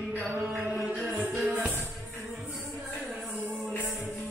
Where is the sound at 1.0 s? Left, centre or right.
Centre.